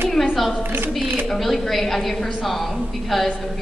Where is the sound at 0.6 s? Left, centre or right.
Right.